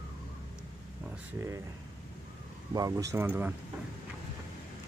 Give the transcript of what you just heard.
Masih bagus teman-teman.